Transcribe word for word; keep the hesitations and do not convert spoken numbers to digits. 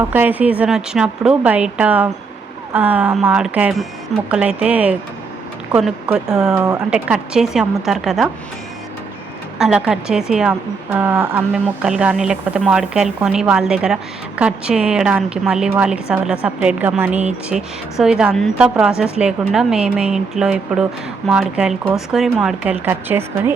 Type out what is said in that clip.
ఆవకాయ season వచ్చినప్పుడు బయట మామిడికాయ ముక్కలు అయితే కొనుక్కో అంటే కట్ చేసి అమ్ముతారు కదా, అలా కట్ చేసి అమ్మే ముక్కలు కానీ లేకపోతే మామిడికాయలు కొని వాళ్ళ దగ్గర కట్ చేయడానికి మళ్ళీ వాళ్ళకి సపరేట్గా మనీ ఇచ్చి, సో ఇదంతా ప్రాసెస్ లేకుండా మేమే ఇంట్లో ఇప్పుడు మామిడికాయలు కోసుకొని మామిడికాయలు కట్ చేసుకొని.